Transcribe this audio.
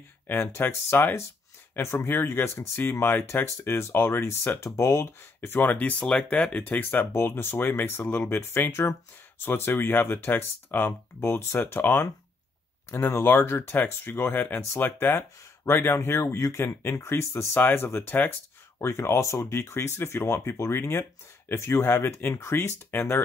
and text size. And from here, you guys can see my text is already set to bold. If you want to deselect that, it takes that boldness away, makes it a little bit fainter. So let's say we have the text bold set to on. And then the larger text, if you go ahead and select that, right down here, you can increase the size of the text, or you can also decrease it if you don't want people reading it. If you have it increased and there